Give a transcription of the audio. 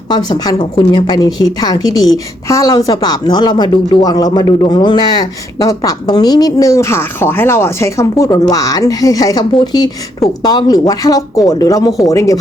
ความสัมพันธ์ของคุณยังไปในทิศทางที่ดี ถ้าเราจะปรับเนาะเรามาดูดวง เรามาดูดวงล่วงหน้า เราปรับตรงนี้นิดนึงค่ะ ขอให้เราอ่ะใช้คำพูดหวานๆให้ใช้คำพูดที่ถูกต้องหรือว่าถ้าเราโกรธหรือเราโมโหเนี่ยอย่า